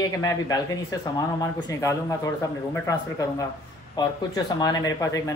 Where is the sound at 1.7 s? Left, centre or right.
Centre.